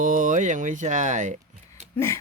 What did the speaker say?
ยังไม่ใช่ นะ